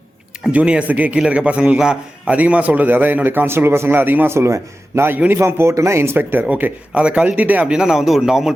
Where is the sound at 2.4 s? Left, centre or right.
Right.